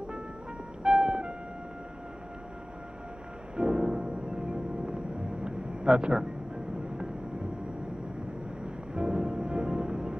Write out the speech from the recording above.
That's her.